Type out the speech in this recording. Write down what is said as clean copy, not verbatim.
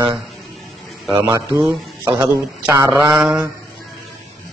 Madu salah satu cara.